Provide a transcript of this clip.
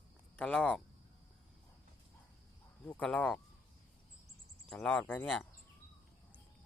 กระรอก ลูกกระรอก จะรอดไหมเนี่ย